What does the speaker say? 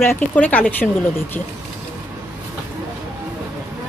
এক এক করে কালেকশনগুলো দেখি।